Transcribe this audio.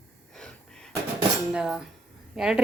ಒಂದು ಎರಡು.